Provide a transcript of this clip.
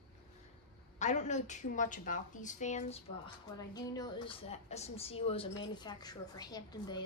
I don't know too much about these fans, but what I do know is that SMC was a manufacturer for Hampton Bay.